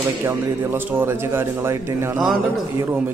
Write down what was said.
വെക്കാവുന്ന രീതിയിലുള്ള സ്റ്റോറേജ് കാര്യങ്ങളായിട്ട് തന്നെയാണ് നമ്മൾ ഈ റൂമിൽ.